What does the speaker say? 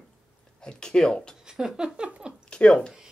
had killed. Killed.